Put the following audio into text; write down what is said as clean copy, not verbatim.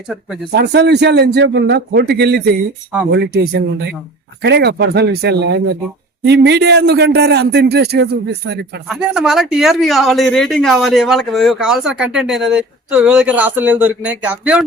Personal విషయాలు ఎంతసేపు ఉన్నా కోర్టుకు వెళ్తే పోలీస్ స్టేషన్లు ఉన్నాయి, అక్కడే పర్సనల్ విషయాలు న్యాయం జరిగింది. ఈ మీడియా ఎందుకంటారు అంత ఇంట్రెస్ట్ గా చూపిస్తారు ఈ పర్సనల్? అదే అన్న, వాళ్ళకి టీఆర్పీ కావాలి, రేటింగ్ కావాలి, వాళ్ళకి కావాల్సిన కంటెంట్ ఏంటది. సో ఎవరి దగ్గర రాష్ట్రాలు దొరికినాయి అవే.